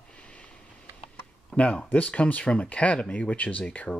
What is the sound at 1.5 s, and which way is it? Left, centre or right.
Speech, left.